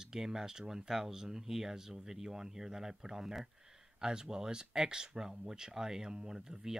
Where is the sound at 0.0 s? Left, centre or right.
Centre.